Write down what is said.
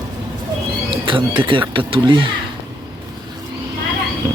এখান থেকে একটা তুলি।